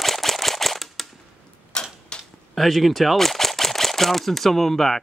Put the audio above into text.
As you can tell, it's bouncing some of them back.